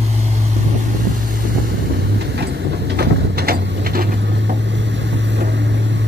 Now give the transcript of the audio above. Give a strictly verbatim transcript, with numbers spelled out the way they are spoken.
(no speech)